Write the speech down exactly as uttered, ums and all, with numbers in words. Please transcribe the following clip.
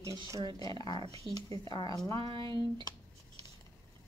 Making sure that our pieces are aligned.